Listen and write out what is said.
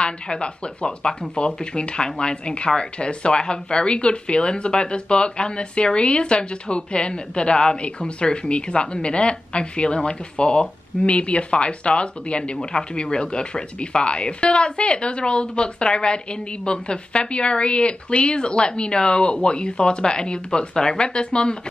and how that flip-flops back and forth between timelines and characters. So I have very good feelings about this book and this series. So I'm just hoping that it comes through for me, because at the minute I'm feeling like a 4, maybe a 5 stars, but the ending would have to be real good for it to be 5. So that's it. Those are all of the books that I read in the month of February. Please let me know what you thought about any of the books that I read this month.